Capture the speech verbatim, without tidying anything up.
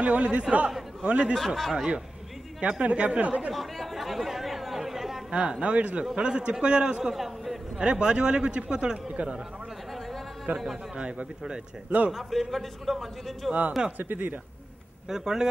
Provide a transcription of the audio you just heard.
Only this row, only this row. हाँ, यो captain captain. हाँ, now it's look. थोड़ा सा चिपको जरा उसको। अरे बाजू वाले को चिपको थोड़ा। कर आ रहा कर कर। हाँ, ये अभी थोड़ा अच्छा है। लो। हाँ, చెప్పి తీరా. పండుగ.